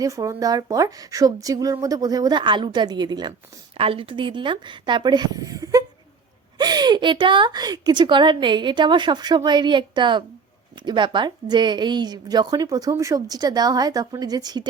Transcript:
দিয়ে ফোড়ন দেওয়ার পর সবজিগুলোর মধ্যে প্রথমে প্রথমে আলুটা দিয়ে দিলাম, তারপরে এটা কিছু করার নেই, এটা আমার সবসময়েরই একটা ব্যাপার যে এই যখনই প্রথম সবজিটা দেওয়া হয় তখনই যে ছিটে।